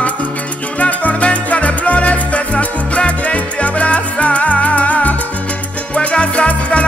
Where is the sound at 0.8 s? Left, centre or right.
Left.